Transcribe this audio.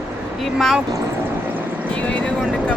ఈ మావ ఇదిగోండి.